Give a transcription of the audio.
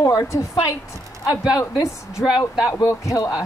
To fight about this drought that will kill us.